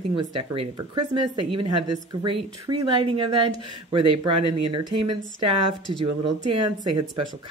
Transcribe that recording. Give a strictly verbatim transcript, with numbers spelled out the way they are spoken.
Was decorated for Christmas. They even had this great tree lighting event where they brought in the entertainment staff to do a little dance. They had special